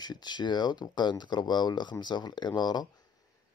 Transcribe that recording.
تشيها وتبقى عندك 4 ولا 5 في الإنارة.